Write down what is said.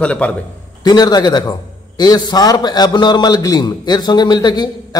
হলে পারবে। তিনের দাগে দেখো, এ শার্প অ্যাবনর্মাল গ্লিম, এর সঙ্গে মিলটা কি?